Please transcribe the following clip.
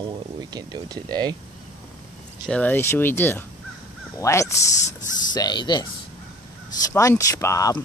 What we can do today. So what should we do? Let's say this. SpongeBob.